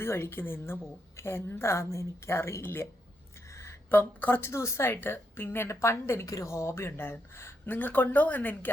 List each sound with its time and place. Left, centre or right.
0.0 s a woman's voice: left
3.8 s a woman's voice: left
7.7 s a woman's voice: left